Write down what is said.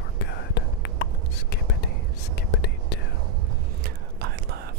Good. Skippity, skippity doo. I love.